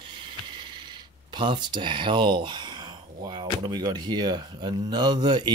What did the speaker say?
Paths to Hell. Wow, what do we got here? Another